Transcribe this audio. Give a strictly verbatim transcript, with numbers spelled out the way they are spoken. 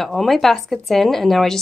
Got all my baskets in, and now I just